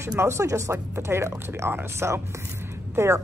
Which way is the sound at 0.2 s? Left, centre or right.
Right.